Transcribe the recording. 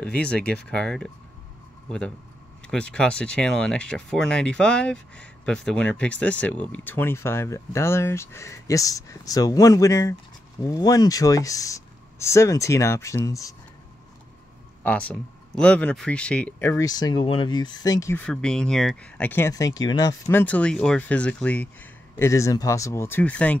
Visa gift card which costs the channel an extra $4.95. But if the winner picks this, it will be $25. Yes, so one winner, one choice, 17 options. Awesome. Love and appreciate every single one of you. Thank you for being here. I can't thank you enough, mentally or physically. It is impossible to thank.